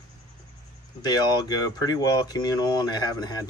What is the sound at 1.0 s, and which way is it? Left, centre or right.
Speech, centre.